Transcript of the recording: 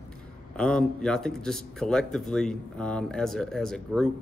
I think just collectively as a group,